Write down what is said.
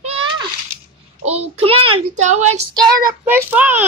Oh, come on, it's always start up respawn.